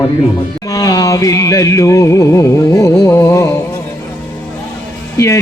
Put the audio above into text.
മാവില്ലല്ലോ.